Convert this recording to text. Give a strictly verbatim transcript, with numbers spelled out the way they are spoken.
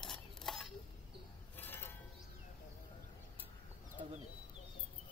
ಬನ್ನಿ.